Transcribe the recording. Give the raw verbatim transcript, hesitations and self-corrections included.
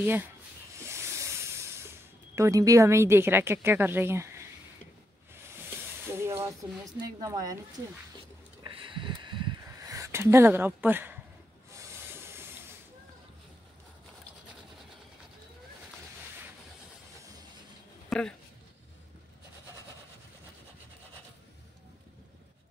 है। टोनी भी हमें ही देख रहा है क्या क्या कर रही है। तेरी आवाज सुनी इसने एकदम आया नीचे। ठंडा लग रहा ऊपर।